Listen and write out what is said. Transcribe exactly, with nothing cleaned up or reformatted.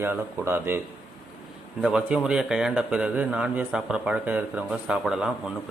கையாளக்கூடாது. இந்த வசிய முறையை கையாண்ட பிறகு நான்வெஜ் சாப்பிட்ற பழக்கம் இருக்கிறவங்க சாப்பிடலாம், ஒன்றும்.